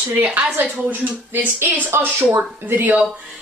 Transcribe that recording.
Today, as I told you, this is a short video.